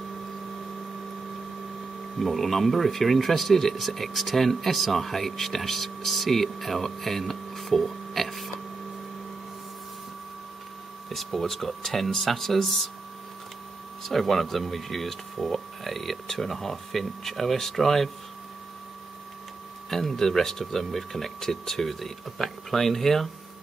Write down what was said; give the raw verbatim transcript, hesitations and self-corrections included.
Model number, if you're interested, it's X ten S R H C L N four F. This board's got ten S A T As, so one of them we've used for a two and a half inch O S drive, and the rest of them we've connected to the backplane here.